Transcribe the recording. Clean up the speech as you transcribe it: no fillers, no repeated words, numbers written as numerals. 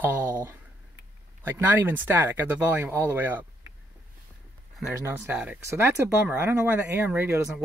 all. Like, not even static. I have the volume all the way up. And there's no static. So that's a bummer. I don't know why the AM radio doesn't